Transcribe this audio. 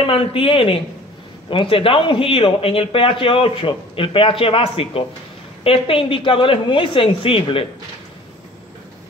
Mantiene, entonces da un giro en el pH 8, el pH básico. Este indicador es muy sensible.